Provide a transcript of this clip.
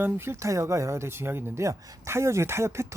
휠 타이어가 여러 가지 중요하겠는데요. 타이어 중에 타이어 패턴.